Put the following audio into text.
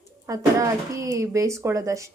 ಆ ಥರ ಹಾಕಿ ಬೇಯಿಸ್ಕೊಳ್ಳೋದಷ್ಟೇ.